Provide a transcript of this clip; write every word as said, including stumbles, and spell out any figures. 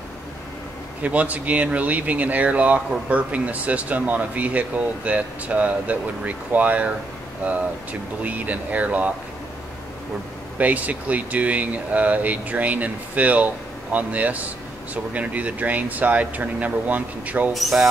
Okay, once again, relieving an airlock or burping the system on a vehicle that, uh, that would require uh, to bleed an airlock. We're basically doing uh, a drain and fill on this. So we're gonna do the drain side, turning number one control valve.